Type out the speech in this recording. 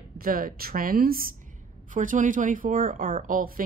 The trends for 2024 are all things.